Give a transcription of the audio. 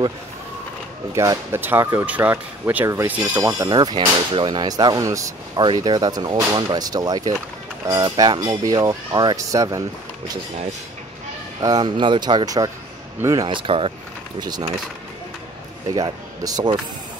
We've got the taco truck, which everybody seems to want. The Nerf hammer is really nice. That one was already there. That's an old one, but I still like it. Batmobile RX-7, which is nice. Another taco truck, Moon Eyes car, which is nice. They got the solar